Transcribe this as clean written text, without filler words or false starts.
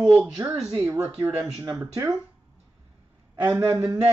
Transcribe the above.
Jersey rookie redemption number 2. And then the